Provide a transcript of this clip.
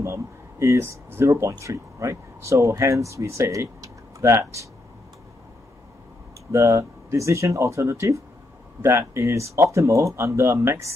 Is 0.3, right? So hence we say that the decision alternative that is optimal under